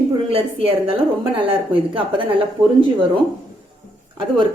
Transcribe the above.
புழுங்கலரிசியாக இருந்தாலும் ரொம்ப நல்லா இருக்கும் இதுக்கு. அப்போ தான் நல்லா பொரிஞ்சு வரும். அது ஒரு